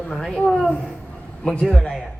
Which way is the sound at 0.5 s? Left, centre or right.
Centre.